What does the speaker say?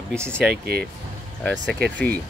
BCCI के secretary.